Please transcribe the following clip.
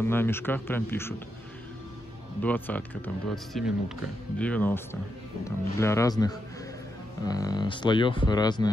На мешках прям пишут. Двадцатка, там, 20-минутка, 90. Там для разных слоев разные.